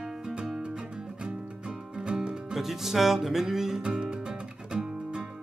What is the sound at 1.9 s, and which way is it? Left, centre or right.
Music, right.